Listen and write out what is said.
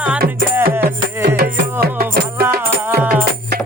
গেলে ও ভালা।